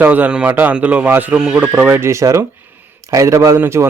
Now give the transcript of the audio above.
House అనమాట. అందులో washroom కూడా ప్రొవైడ్ చేశారు. హైదరాబాద్ నుంచి.